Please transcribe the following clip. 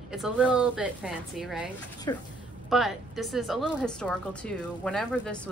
It's a little bit fancy, right? Sure. But this is a little historical too. Whenever this